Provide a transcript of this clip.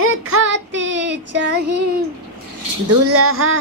खाते चाही दुल्हा।